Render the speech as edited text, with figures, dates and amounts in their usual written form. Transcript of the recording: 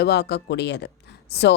வலுவாக்கக்கூடியது. So.